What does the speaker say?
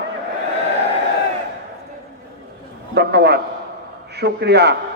ধন্যবাদ, শুক্রিয়া।